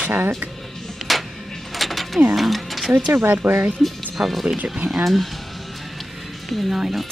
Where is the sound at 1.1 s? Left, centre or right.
Centre.